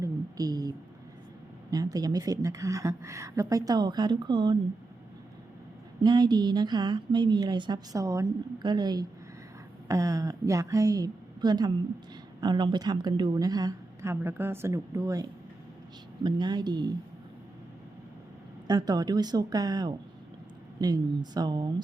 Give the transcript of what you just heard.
1 กลีบ นะแต่ยังไม่เสร็จนะคะ เราไปต่อค่ะทุกคน ง่ายดีนะคะ ไม่มีอะไรซับซ้อนก็เลย อยากให้เพื่อนทำเอาลองไปทำกันดูนะคะทำแล้วก็สนุกด้วย มันง่ายดี ต่อด้วยโซ่9 1 2